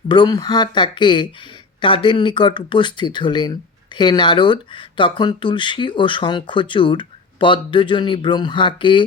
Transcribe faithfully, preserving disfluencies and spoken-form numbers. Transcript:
ব্রহ্মা তাকে তাদের নিকট উপস্থিত হলেন। হে নারদ, তখন তুলসী ও শঙ্খচূড় পদ্মযোনি ব্রহ্মাকে।